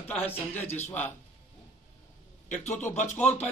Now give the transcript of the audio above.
है संजय जायसवाल, एक तो बचकौल।